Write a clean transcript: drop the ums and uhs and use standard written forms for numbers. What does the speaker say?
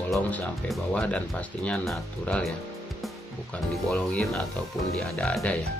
Bolong sampai bawah dan pastinya natural ya, bukan dibolongin ataupun diada-ada ya.